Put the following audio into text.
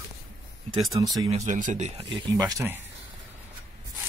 Testando os segmentos do LCD. E aqui embaixo também.